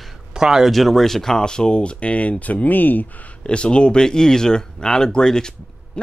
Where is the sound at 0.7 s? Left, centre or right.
Centre; by 3.0 s left.